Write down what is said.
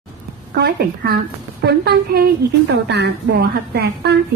各位乘客，本班車已經到達和合石巴士。